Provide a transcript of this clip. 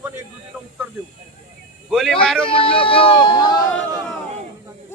पण एकजुटीनं उत्तर देऊ. गोली मारो मुल्लो को.